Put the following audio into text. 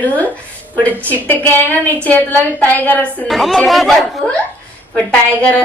ఇప్పుడు చిట్టుకైనా నీ చేతిలోకి టైగర్ వస్తుంది. చేతులు చాపు. ఇప్పుడు టైగర్.